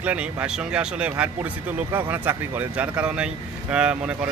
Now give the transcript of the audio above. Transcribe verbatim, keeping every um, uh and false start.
দেখলেনই ভাইয়ের সঙ্গে আসলে ভাইয়ের পরিচিত লোকরা ওখানে চাকরি করে, যার কারণেই মনে করে।